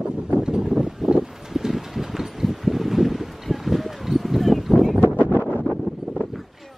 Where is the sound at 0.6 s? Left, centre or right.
Centre.